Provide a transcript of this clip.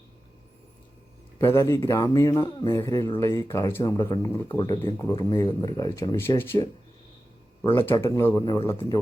ഇപ്പോൾ ഏതായാലും ഈ ഗ്രാമീണ മേഖലയിലുള്ള ഈ കാഴ്ച നമ്മുടെ കണ്ണുകൾക്ക് വളരെയധികം കുളിർമയേകുന്നൊരു കാഴ്ചയാണ്. വിശേഷിച്ച് വെള്ളച്ചാട്ടങ്ങൾ, അതുപോലെ വെള്ളത്തിന്റെ.